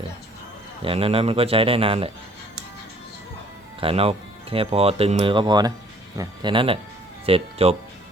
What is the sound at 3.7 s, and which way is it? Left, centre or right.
Speech, right.